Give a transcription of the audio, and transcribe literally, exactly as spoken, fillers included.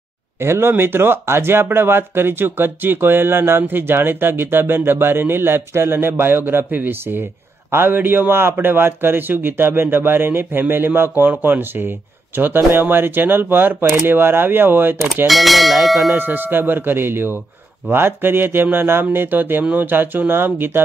Hello મિત્રો, આજે આપણે વાત કરીશું કચ્ચી કોયલના નામથી જાણીતા ગીતાબેન રબારીની લાઈફસ્ટાઈલ અને બાયોગ્રાફી વિશે. આ વિડીયોમાં આપણે વાત કરીશું ગીતાબેન રબારીની ફેમિલીમાં કોણ કોણ છે. જો તમે અમારી ચેનલ પર પહેલી વાર આવ્યા હોય તો ચેનલને લાઈક અને સબસ્ક્રાઈબર કરી લ્યો. વાત કરીએ તેમના નામની તો તેમનું સાચું નામ ગીતા.